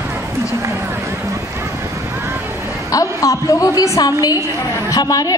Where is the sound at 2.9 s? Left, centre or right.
Left.